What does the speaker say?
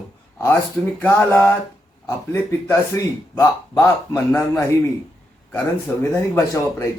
आज तुम्ही का आलात? आपले पिताश्री, बाप म्हणणार नाही मी, कारण संवैधानिक भाषा वापरायची.